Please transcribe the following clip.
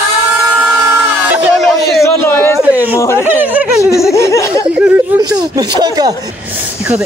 Solo ese, more. Sácale desde aquí. Hijo de puta. Me saca. Hijo de.